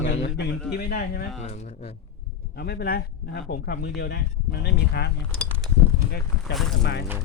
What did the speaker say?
อย่างเมื่อกี้ไม่ได้ใช่ไหม เอาไม่เป็นไรนะครับ ผมขับมือเดียวได้ มันไม่มีคลัตช์ไง มันก็จับได้สบาย